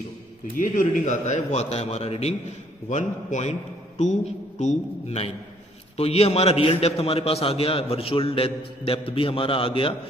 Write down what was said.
तो ये जो रीडिंग आता है वो आता है हमारा रीडिंग 1.229। तो ये हमारा रियल डेप्थ हमारे पास आ गया, वर्चुअल डेप्थ भी हमारा आ गया।